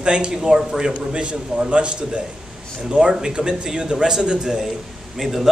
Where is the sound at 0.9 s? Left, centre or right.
Right.